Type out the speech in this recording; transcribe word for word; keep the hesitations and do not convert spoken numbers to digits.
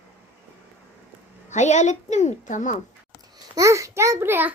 Hayal ettin mi? Tamam. Heh, gel buraya.